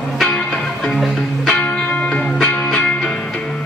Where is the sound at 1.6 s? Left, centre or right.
Centre.